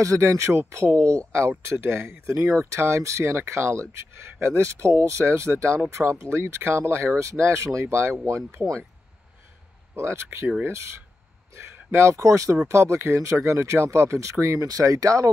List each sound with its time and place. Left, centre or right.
0.0 s speech: right
9.9 s speech: right